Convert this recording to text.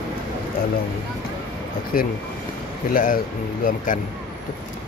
เอาลง เอาขึ้น ขึ้นแล้วเอารวมกัน